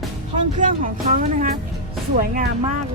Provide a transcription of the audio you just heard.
ห้องเครื่องของเขานะคะ สวยงามมาก